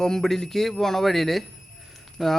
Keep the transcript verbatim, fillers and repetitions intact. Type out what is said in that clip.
കൊമ്പിടിയിലേക്ക് പോണ വഴിയിൽ.